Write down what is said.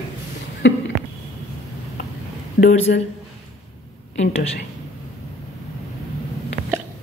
Dorsal interossei.